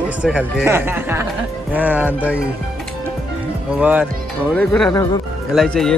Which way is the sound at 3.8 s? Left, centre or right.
Centre.